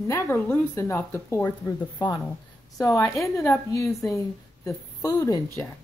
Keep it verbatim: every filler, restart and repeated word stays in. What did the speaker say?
Never loose enough to pour through the funnel. So I ended up using the food injector.